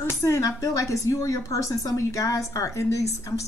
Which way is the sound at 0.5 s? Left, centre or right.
Left.